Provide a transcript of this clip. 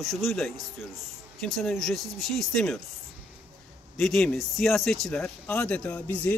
Koşuluyla istiyoruz. Kimseden ücretsiz bir şey istemiyoruz dediğimiz siyasetçiler adeta bizi